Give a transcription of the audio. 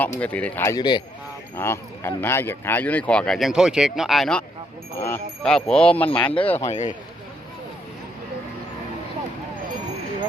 มันก็สิได้ขายอยู่เด้ เอา คันหาอยากหาอยู่ในคอกก็ยังโทรเช็คเนาะอ้ายเนาะ ครับผม มันหมานเด้อห้อยเอ้ย